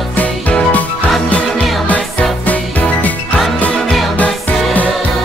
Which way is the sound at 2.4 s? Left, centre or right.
Left.